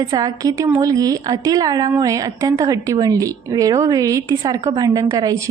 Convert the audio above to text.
की ती मुलगी अतिलाडामुळे अत्यंत हट्टी बनली. वेळोवेळी ती सारखं भांडण करायची.